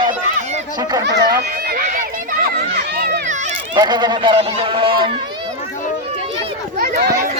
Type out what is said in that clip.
শিক্ষার্থীরা, দেখা যাবে তারা বিজয়ী হয়।